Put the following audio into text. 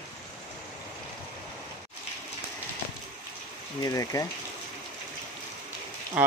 ये देखें।